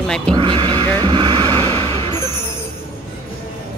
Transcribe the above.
My pinky finger.